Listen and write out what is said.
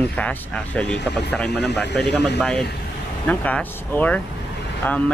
Cash actually, kapag sakay mo ng bus, pwede ka magbayad ng cash or